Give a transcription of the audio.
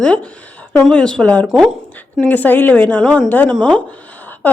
ரொம்ப யூஸ்ஃபுல்லாக இருக்கும். நீங்கள் சைடில் வேணாலும் அந்த நம்ம.